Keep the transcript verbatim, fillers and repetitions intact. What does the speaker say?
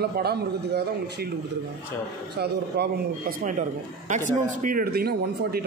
படாமல் இருக்கிறதுக்காக தான் உங்களுக்கு ஷீல்டு கொடுத்துருக்காங்க. சரி ஓகே. ஸோ அது ஒரு ப்ராப்ளம் உங்களுக்கு ப்ளஸ் பாயிண்ட்டாக இருக்கும். மேக்ஸிமம் ஸ்பீடு எடுத்திங்கன்னா ஒன் ஃபார்ட்டி.